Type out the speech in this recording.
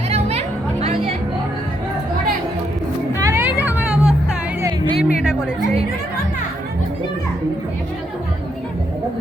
আর এই যে আমার অবস্থা, এই যে এই মেয়েটা করেছে, এই মেয়েটা।